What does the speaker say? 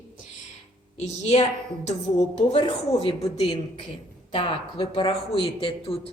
Є двоповерхові будинки. Так, ви порахуєте тут.